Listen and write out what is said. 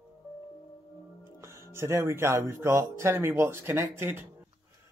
So there we go, we've got telling me what's connected.